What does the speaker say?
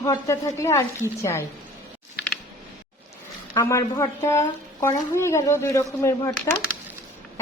ভর্তা থাকলে আর কি চাই। আমার ভর্তা করা হয়ে গেল, দুই রকমের ভর্তা।